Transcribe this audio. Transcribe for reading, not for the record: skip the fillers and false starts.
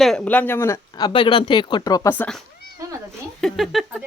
ಗುಲಾಬ್ ಜಾಮೂನ್ ಹಬ್ಬ ಗಿಡ ಅಂತ ಹೇಳಿ ಕೊಟ್ರು ವಾಪಸ್.